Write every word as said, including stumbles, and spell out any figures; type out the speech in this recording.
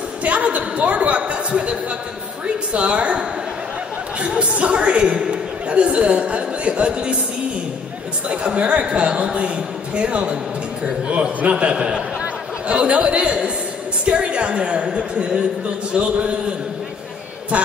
Down at the boardwalk, that's where the fucking freaks are. I'm sorry. That is an ugly, ugly scene. It's like America, only pale and pinker. Oh, it's not that bad. Oh, no, it is. It's scary down there. The kids, the children, and